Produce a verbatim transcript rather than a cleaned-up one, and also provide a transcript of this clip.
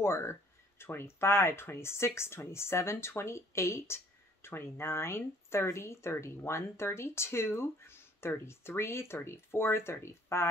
twenty-five, twenty-six, twenty-seven, twenty-eight, twenty-nine, thirty, thirty-one, thirty-two, thirty-three, thirty-four, thirty-five,